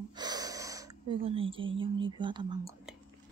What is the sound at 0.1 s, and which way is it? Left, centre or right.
Speech, centre.